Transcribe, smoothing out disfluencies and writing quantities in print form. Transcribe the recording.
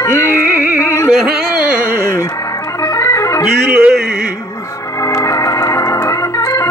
Behind delays.